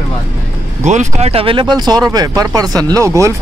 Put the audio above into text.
Golf cart available 100 रुपये पर person. लो golf.